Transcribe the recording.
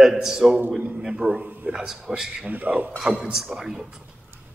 So any member that has a question about how good body.